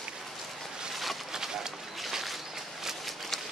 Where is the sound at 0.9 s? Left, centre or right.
Centre.